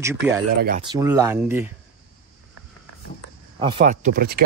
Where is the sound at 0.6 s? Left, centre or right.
Right.